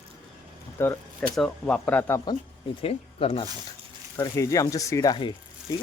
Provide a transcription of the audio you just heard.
तर त्याचा वापर आता आपण इथे करणार आहोत. तर हे जे आमचं सीड आहे, ठीक.